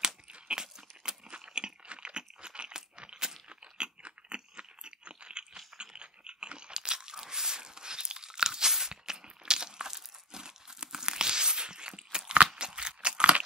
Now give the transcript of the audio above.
(no speech)